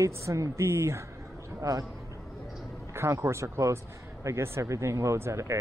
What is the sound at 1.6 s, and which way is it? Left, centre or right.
Speech, right.